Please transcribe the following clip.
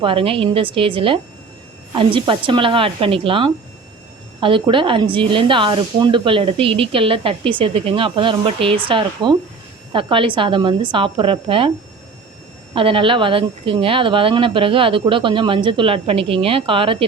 பாருங்கள், இந்த ஸ்டேஜில் 5 பச்சை மிளகாய் ஆட் பண்ணிக்கலாம். அது கூட 5லேருந்து 6 பூண்டு பல் எடுத்து இடிக்கல்ல தட்டி சேர்த்துக்கோங்க. அப்போ தான் ரொம்ப டேஸ்ட்டாக இருக்கும் தக்காளி சாதம் வந்து சாப்பிட்றப்ப. அதை நல்லா வதக்குங்க. அதை வதங்கின பிறகு அது கூட கொஞ்சம் மஞ்சத்தூள் ஆட் பண்ணிக்கோங்க. காரத்திற்கு.